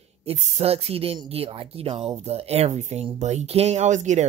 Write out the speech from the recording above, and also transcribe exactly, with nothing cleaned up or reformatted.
It sucks he didn't get, like, you know, the everything, but he can't always get everything.